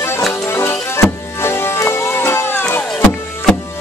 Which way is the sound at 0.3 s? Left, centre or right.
Left.